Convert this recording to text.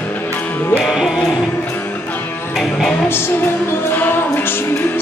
Yeah.